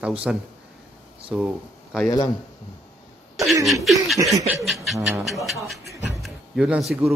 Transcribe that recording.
So, kaya lang. So, yun lang siguro.